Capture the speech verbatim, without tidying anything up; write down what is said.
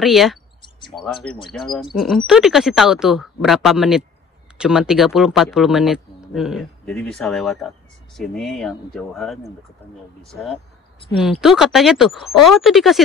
Ya. Mau lari, mau jalan. Mm-mm, tuh dikasih tahu tuh berapa menit. Cuman tiga puluh empat puluh menit. Mm. Ya. Jadi bisa lewat sini yang jauhan, yang deketan ya bisa. Hmm, tuh katanya tuh. Oh, tuh dikasih.